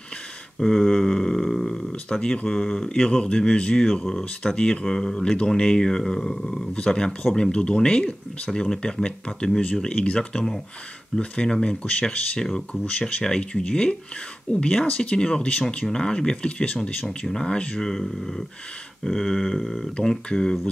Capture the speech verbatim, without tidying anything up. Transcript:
Euh, c'est-à-dire euh, erreur de mesure, euh, c'est-à-dire euh, les données, euh, vous avez un problème de données, c'est-à-dire ne permettent pas de mesurer exactement le phénomène que, cherchez, que vous cherchez à étudier, ou bien c'est une erreur d'échantillonnage, ou bien fluctuation d'échantillonnage, euh, euh, donc vous.